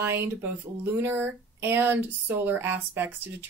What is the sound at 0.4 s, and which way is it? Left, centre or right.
Speech, right.